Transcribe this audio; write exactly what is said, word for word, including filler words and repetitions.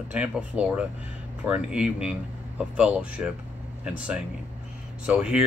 Tampa, Florida, for an evening of fellowship and singing. So here.